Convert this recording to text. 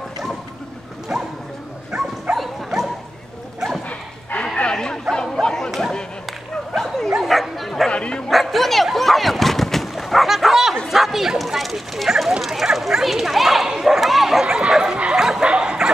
Pelo carimbo tem alguma coisa a ver, né? Pelo carimbo. Túnel, túnel! Cachorro, sobe! Vai, fica, ei, ei!